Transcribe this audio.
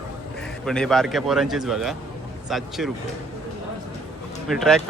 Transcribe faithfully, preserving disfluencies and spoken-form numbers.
पण हे बारक्या पोरांचेच बघा, सातशे रुपये. मी ट्रॅक.